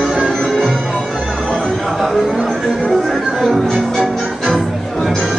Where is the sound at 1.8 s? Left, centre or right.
Centre.